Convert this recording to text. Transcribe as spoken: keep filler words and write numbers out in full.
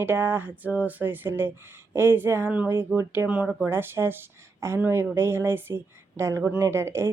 এটা জোস হয়েছিলে। এই যে এখন মুই গুড় মোর ঘোড়া শেষ, এখন মুই উড়েই হেলাইছি ডাল ঘুটনিটার। এই।